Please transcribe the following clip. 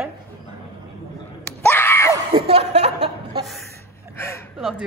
Love.